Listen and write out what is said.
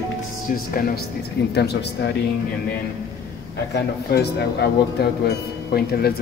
It's just kind of in terms of studying, and then I kind of first I worked out with Pointerless.